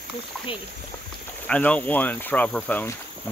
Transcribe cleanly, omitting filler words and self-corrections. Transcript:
This case. I don't want to drop her phone.